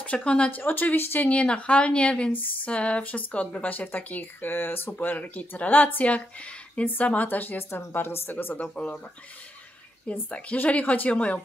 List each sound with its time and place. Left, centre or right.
0.0 s speech: centre
0.5 s speech: left
4.9 s speech: left
8.6 s speech: centre
10.3 s speech: centre